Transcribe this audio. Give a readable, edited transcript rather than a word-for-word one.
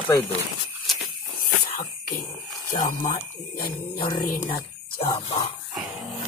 Apa itu? Saking jamaknya nyerina jama.